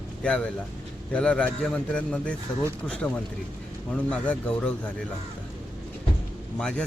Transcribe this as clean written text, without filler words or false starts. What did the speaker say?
त्यावेळेला त्याला राज्यमंत्र्यांमध्ये सर्वोत्कृष्ट मंत्री म्हणून माझा गौरव झालेला होता. माझ्या.